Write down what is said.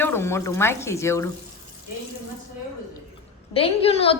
એવડું મોટું માખી જેવડું. ડેન્ગ્યુ નું.